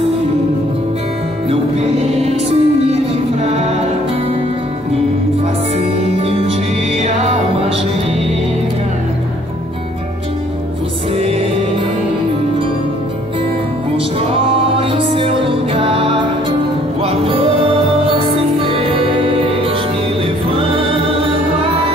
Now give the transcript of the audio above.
Não penso em me livrar num fascínio de alma gêmea. Você constrói o seu lugar, o amor se fez me levando.